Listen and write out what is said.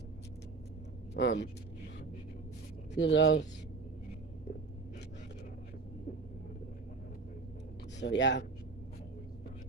See what else. So yeah.